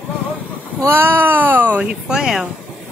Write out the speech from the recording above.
Whoa, he fell.